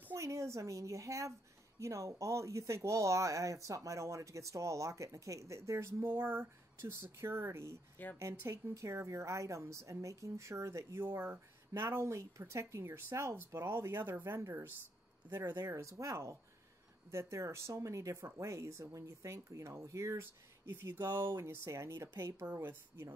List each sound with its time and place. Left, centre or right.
0.1 s a woman's voice: right
15.6 s speech: right